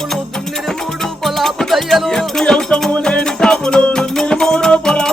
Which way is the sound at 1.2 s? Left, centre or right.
Centre.